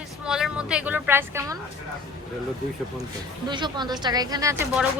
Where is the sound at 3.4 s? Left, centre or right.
Centre.